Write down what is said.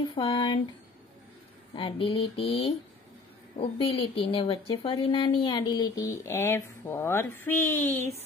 Elephant. આડી લીટી, ઊભી લીટી ને વચ્ચે ફરી નાની આડી લીટી. F for fish.